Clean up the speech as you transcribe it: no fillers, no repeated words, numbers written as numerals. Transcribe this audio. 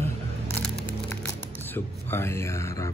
Supaya